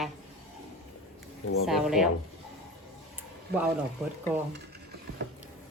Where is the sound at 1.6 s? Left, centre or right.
Centre.